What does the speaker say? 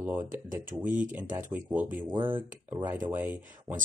Download the tweak, and that tweak will be work right away once.